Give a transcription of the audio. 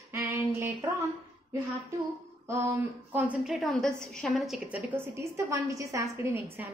And later on you have to concentrate on this Shamana Chikitsa, because it is the one which is asked in exam.